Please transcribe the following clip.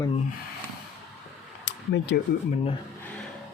มัน ไม่เจออึมันนะ